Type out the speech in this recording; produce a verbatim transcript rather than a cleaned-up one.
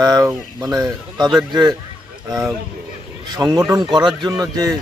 মানে তাদের যে সংগঠন করার জন্য যে।